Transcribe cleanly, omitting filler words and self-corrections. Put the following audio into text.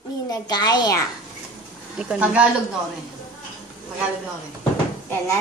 Ginagaya. Ikaw na. Tagalog, Nore. Tagalog, Nore. Ganun.